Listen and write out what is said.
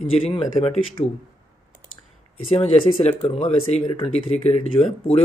Engineering mathematics 2। इसे मैं जैसे ही सिलेक्ट करूँगा वैसे ही मेरे 23 क्रेडिट जो है पूरे।